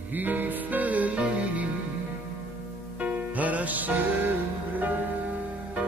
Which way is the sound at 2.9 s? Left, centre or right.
Right.